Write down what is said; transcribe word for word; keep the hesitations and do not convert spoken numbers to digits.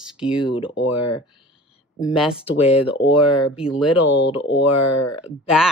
Skewed or messed with or belittled or bad.